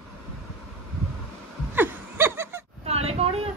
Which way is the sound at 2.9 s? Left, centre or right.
Centre.